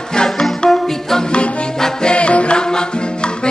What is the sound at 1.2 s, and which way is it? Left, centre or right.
Music, left.